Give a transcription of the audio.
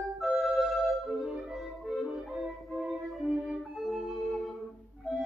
(no speech)